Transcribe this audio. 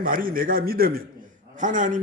말이 내가 믿으면 하나님.